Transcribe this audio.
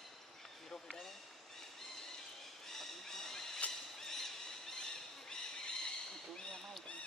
មានរកដែរបងអត់មានទេ។ ទូមានម៉ៃ។